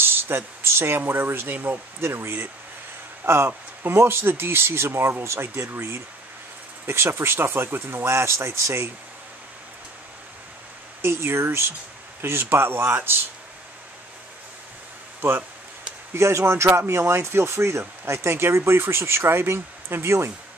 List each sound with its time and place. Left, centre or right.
0.0 s a sound: right
0.6 s speech: right
2.0 s speech: right
5.2 s speech: right
5.7 s speech: right
8.1 s speech: right
11.0 s speech: right
16.2 s speech: right